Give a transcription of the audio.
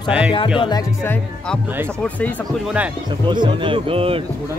सारा प्यार दो, लाइक सब्सक्राइब, आप लोग के सपोर्ट से ही सब कुछ होना है। सपोर्ट से होना है, गुड।